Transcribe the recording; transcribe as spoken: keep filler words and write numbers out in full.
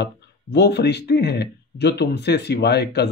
वो फरिश्ते हैं जो तुमसे सिवाय।